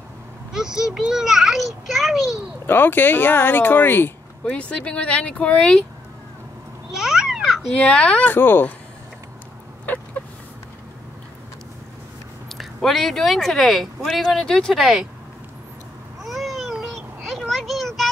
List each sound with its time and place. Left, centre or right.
0.5 s a child's voice: centre
2.6 s speech: left
4.5 s speech: centre
6.9 s a sound: centre
7.7 s speech: centre
12.4 s speech: centre
16.2 s a sound: centre